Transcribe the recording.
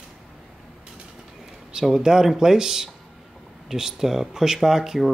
So with that in place, just push back your